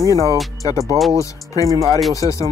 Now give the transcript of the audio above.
You know, got the Bose premium audio system.